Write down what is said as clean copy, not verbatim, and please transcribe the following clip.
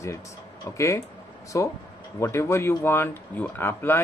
Okay, so whatever you want, you apply.